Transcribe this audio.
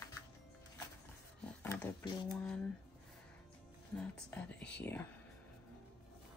The other blue one. Let's add it here.